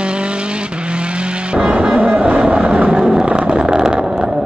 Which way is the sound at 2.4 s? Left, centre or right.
Right.